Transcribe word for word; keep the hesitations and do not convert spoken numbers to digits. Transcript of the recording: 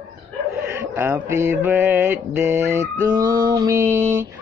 Happy birthday to me.